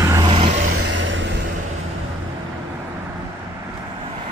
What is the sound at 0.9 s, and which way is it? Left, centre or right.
Vehicle, right.